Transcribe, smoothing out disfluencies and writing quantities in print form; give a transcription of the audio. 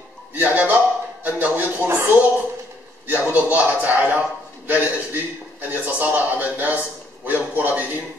ليعلم أنه يدخل السوق ليعبد الله تعالى، لا لأجل أن يتصارع مع الناس ويمكر بهم.